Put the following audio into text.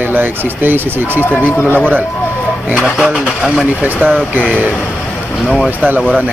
La existencia, si existe el vínculo laboral, en la cual han manifestado que no está laborando.